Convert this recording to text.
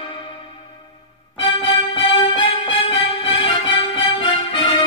(no speech)